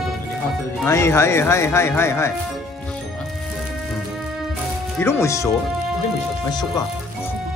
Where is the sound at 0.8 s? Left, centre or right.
Centre.